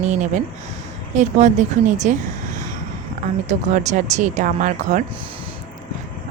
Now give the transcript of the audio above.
নেবেন। এরপর দেখুন এই যে আমি তো ঘর ঝাড়ছি, এটা আমার ঘর।